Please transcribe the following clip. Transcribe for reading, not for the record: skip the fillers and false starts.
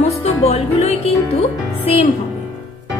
সমস্ত বলগুলোই কিন্তু সেম হবে।